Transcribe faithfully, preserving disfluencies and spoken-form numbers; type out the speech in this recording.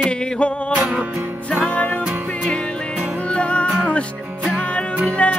Home. Tired of feeling lost, tired of.